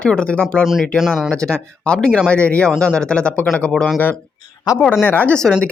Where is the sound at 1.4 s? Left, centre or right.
Centre.